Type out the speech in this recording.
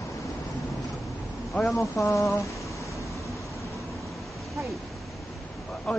綾野さん。はい。あ。